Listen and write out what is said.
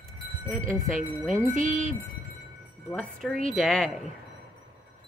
It is a windy, blustery day.